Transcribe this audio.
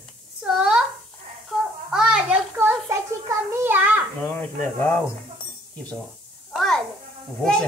Sou. Olha, eu consigo caminhar. Ah, que legal. Aqui, pessoal. Olha. Eu vou.